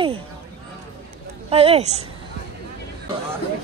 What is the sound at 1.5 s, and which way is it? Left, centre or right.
Speech, centre.